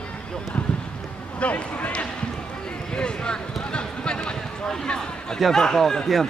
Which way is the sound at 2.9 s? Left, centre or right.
Left.